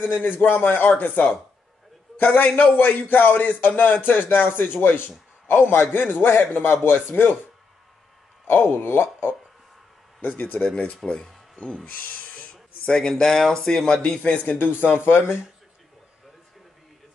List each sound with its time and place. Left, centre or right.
0.0 s a man's voice: left
2.2 s a man's voice: left
8.5 s speech: left
10.2 s speech: left
10.6 s speech: left
11.1 s a sound: centre
11.9 s a sound: left
13.1 s speech: centre
14.2 s speech: left
14.8 s speech: left